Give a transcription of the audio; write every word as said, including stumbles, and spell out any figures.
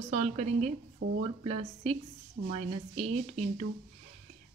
Solve करेंगे four plus six minus eight into.